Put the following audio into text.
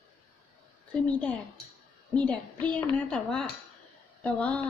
คือมีแดดเปรี้ยงนะแต่ว่า